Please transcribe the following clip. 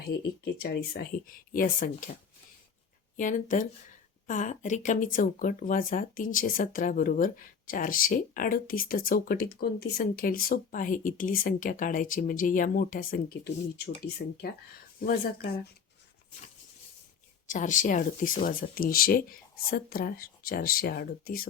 आहे, 41 आहे या संख्या. यानंतर पहा, रिकामी चौकट वजा 317 बरोबर 438. तर चौकटीत कोणती संख्या येईल? सोपं आहे, इथली संख्या काढायची म्हणजे या मोठ्या संख्येतून ही छोटी संख्या वजा करा. 438 वजा 317, 438.